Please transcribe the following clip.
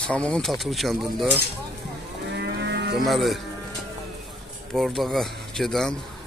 Samığın Tatılı kəndində deməli Bordağa gedən.